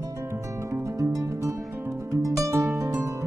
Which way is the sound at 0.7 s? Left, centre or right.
Right.